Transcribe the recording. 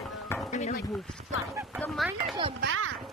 I mean, like, the miners are back.